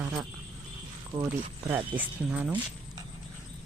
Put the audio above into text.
కోరి ప్రార్థిస్తున్నాను.